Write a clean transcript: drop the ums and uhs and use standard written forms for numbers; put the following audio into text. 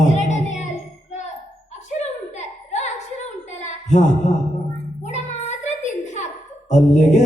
ಎರಡನೆಯ ಅಕ್ಷರ ಉಂಟ, ರ ಅಕ್ಷರ ಉಂಟಲ್ಲ, ಕೂಡ ಮಾತ್ರ ತಿಂದು ಹಾಕ್ತು. ಅಲ್ಲಿಗೆ.